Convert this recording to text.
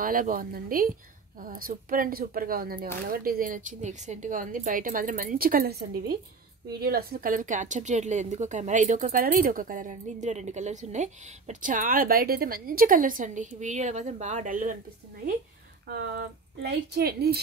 చాలా బాగుందండి. సూపర్ అంటే సూపర్గా ఉందండి. All over design వచ్చింది, ఎక్సలెంట్గా ఉంది. బయట మాత్రం మంచి కలర్స్ అండి ఇవి. వీడియోలో అసలు కలర్ క్యాచప్ చేయట్లేదు ఎందుకో కెమెరా. ఇదొక కలర్, ఇదొక కలర్ అండి. ఇందులో రెండు కలర్స్ ఉన్నాయి. బట్ చాలా బయట అయితే మంచి కలర్స్ అండి. వీడియోలో మాత్రం బాగా డల్గా కనిపిస్తున్నాయి. లైక్ చేయండి.